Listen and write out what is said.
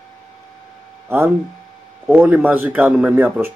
Αν όλοι μαζί κάνουμε μια προσπάθεια.